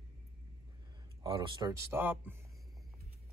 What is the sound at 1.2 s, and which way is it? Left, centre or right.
Speech, centre.